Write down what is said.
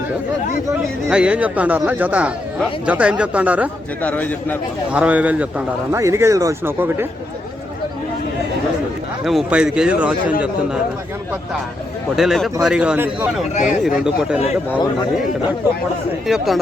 ఏం చెప్తాండారు అన్న జత? జత ఏం చెప్తాండారు? జత 60 చెప్పినారు. 60,000 చెప్తాండారు అన్న. ఎన్ని కేజీలు రావచ్చు ఒక్కొక్కటి? 35 కేజీలు రావచ్చు అని చెప్తున్నారు. పొట్టేలు అయితే భారీగా ఉంది. ఈ రెండు పొట్టేలు అయితే బాగున్నాయి. ఇక్కడ చెప్తాండారు.